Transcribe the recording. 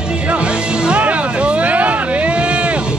Yeah.